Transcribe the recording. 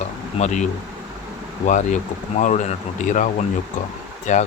మరియు వారి యొక్క కుమారుడైనటువంటి ఇరావన్ యొక్క త్యాగ.